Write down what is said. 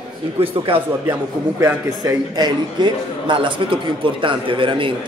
In questo caso abbiamo comunque anche 6 eliche, ma l'aspetto più importante veramente